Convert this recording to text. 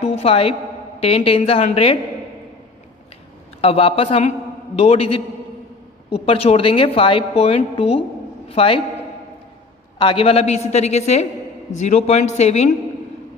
2 5 10 10 100। अब वापस हम दो डिजिट ऊपर छोड़ देंगे, 5.25। आगे वाला भी इसी तरीके से 0.7।